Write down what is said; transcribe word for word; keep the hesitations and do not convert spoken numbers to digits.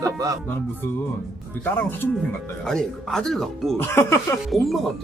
나는 무슨 우리 딸하고 사촌 동생 같다, 야. 아니, 그 아들 같고 엄마 같다.